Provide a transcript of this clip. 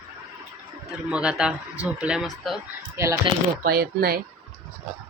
तर मग आता झोपलाय मस्त, याला काही झोपा येत नाही.